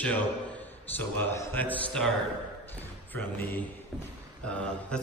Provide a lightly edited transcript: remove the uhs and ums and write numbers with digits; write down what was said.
Show. So let's start from the.